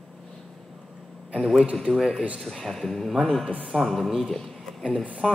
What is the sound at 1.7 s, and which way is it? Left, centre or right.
A man's voice, centre.